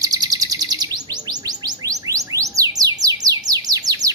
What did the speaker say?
(no speech)